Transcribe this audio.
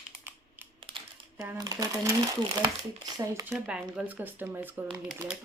त्यानंतर त्यांनी 2x6 साईजच्या बँगल्स कस्टमाइज करून घेतल्या आहेत.